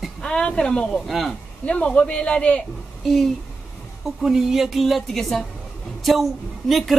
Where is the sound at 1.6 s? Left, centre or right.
Left.